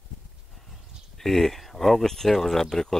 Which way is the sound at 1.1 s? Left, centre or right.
Centre.